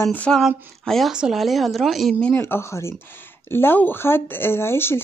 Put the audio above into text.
منفعة هيحصل عليها الرائي من الآخرين. لو خد العيش.